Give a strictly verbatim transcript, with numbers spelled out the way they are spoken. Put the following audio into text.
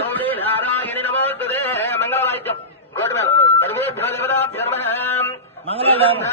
నారాయణి నమోస్తుతే. మంగళవాద్యం గోటి మేళం. సర్వేభ్యో దేవతాభ్యో నమః. మంగళ.